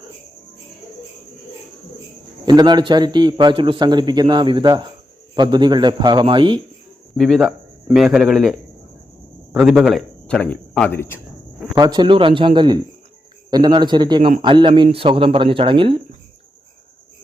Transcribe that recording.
എന്റെ നാട് ചാരിറ്റി പാച്ചല്ലൂർ സംഘടിപ്പിക്കുന്ന വിവിധ പദ്ധതികളുടെ ഭാഗമായി വിവിധ മേഖലകളിലെ പ്രതിഭകളെ ചടങ്ങിൽ ആദരിച്ചു. പാച്ചല്ലൂർ അഞ്ചാങ്കല്ലിൽ എന്റെ നാട് ചാരിറ്റി അംഗം അൽ അമീൻ സ്വാഗതം പറഞ്ഞ ചടങ്ങിൽ.